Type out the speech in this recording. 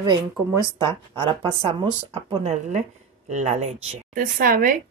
Ven cómo está. Ahora pasamos a ponerle la leche. Usted sabe.